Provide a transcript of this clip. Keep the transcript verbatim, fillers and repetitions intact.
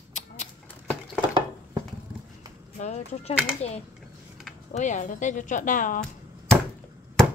Rồi cho cho cái gì? Ôi giờ nó tới cho cho đào.